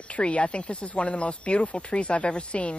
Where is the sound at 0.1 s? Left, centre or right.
Left.